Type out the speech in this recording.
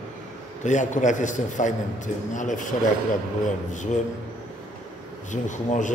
To ja akurat jestem fajnym tym, no ale wczoraj akurat byłem w złym humorze.